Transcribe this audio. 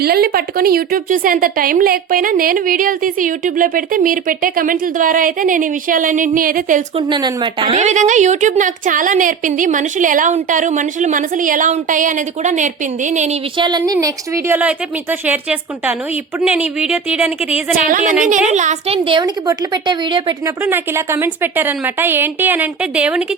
పిల్లల్ని పట్టుకొని YouTube చూసేంత time లేకపోయినా నేను వీడియోలు తీసి యూట్యూబ్ లో పెడితే మీరు పెట్టే కమెంట్ల ద్వారా అయితే నేను ఈ విషయాలన్నింటినీ అయితే తెలుసుకుంటున్నాను అనమాట. అదే విధంగా యూట్యూబ్ నాకు చాలా నేర్పింది. మనుషులు ఎలా ఉంటారు, మనుషులు మనసులు ఎలా ఉంటాయి అనేది కూడా నేర్పింది. నేను ఈ విషయాలన్నీ నెక్స్ట్ వీడియోలో అయితే మీతో షేర్ చేసుకుంటాను. ఇప్పుడు నేను ఈ వీడియో తీయడానికి రీజన్ ఏంటి అంటే, నేను లాస్ట్ టైం దేవునికి బొట్లు పెట్టే వీడియో పెట్టినప్పుడు నాకు ఇలా కమెంట్స్ పెట్టారనమాట. ఏంటి అని అంటే, దేవునికి